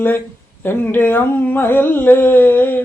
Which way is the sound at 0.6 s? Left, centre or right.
Left.